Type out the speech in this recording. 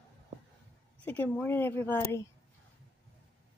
So good morning, everybody.